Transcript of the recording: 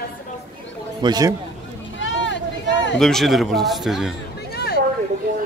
Bakayım. Bu da bir şeyleri protesto ediyor.